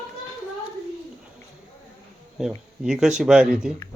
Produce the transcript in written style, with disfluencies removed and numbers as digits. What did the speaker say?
हे बघ, ही कशी बाहेर येते.